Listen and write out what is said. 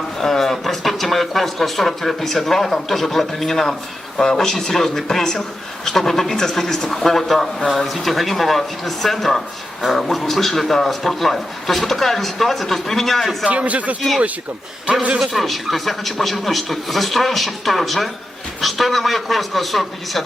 Проспекте Маяковского 40-52, там тоже была применена очень серьезный прессинг, чтобы добиться строительства какого-то, извините, галимого фитнес-центра. Может быть, вы слышали, это Спортлайф. То есть вот такая же ситуация, то есть применяется Тем же застройщиком. Тот же застройщик. То есть я хочу подчеркнуть, что застройщик тот же, что на Маяковского 40-52.